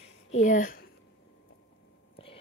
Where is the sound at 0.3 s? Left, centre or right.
Left.